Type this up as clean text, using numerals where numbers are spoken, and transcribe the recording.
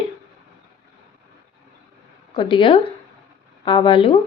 కొద్దిగా ఆవాలు.